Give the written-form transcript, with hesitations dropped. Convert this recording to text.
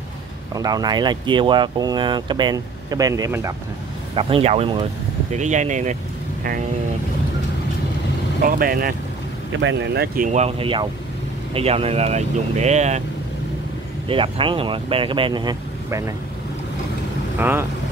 Còn đầu này là chia qua con cái ben để mình đập thắng dầu nha mọi người. Thì cái dây này này hàng có cái ben nè, cái ben này nó truyền qua theo dầu, theo dầu này là dùng để đập thắng rồi mọi người. Cái ben này ha, ben này đó.